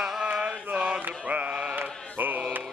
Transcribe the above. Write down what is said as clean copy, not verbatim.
Eyes on the prize. Oh.